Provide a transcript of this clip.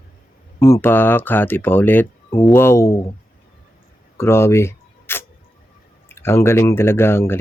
Pak, hati pa ulit. Wow! Grabe. Ang galing talaga, ang galing.